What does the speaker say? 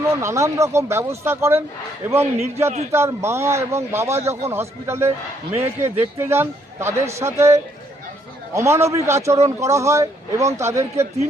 নানান রকম ব্যবস্থা করেন এবং নির্যাতিতার মা এবং বাবা যখন হসপিটালে মেয়েকে দেখতে যান, তাদের সাথে অমানবিক আচরণ করা হয় এবং তাদেরকে 3